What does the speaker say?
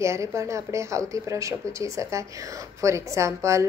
ત્યારે પણ આપણે હાઉથી પ્રશ્ન પૂછી શકાય. For example.